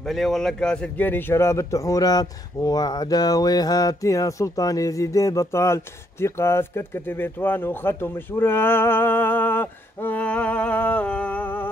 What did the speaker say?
Belê welle kaset gerî şerab tihûra وعداوي هاتيا سلطان يزيد بطال تيقاس كت كتبتوان وختو مشورا.